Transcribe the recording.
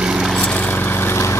(no speech)